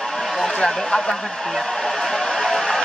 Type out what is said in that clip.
បងជួយអានឹង10ដល់ទៀត។